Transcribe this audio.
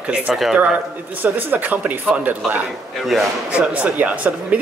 Because there are, so this is a company-funded lab. Yeah. So the